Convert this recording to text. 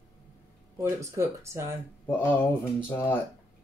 Well, it was cooked, so. But our oven's like.